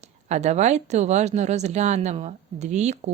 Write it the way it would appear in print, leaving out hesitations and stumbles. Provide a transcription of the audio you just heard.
А давайте уважно розглянемо дві.